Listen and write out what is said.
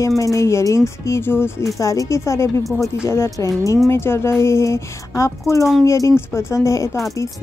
मैंने इयरिंग्स की, जो सारे के सारे अभी बहुत ही ज़्यादा ट्रेंडिंग में चल रहे हैं। आपको लॉन्ग इयरिंग्स पसंद है तो आप इस